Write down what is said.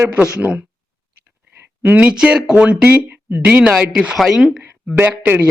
প্রশ্ন, নিচের কোনটি ডিনাইট্রিফাইং ব্যাকটেরিয়া?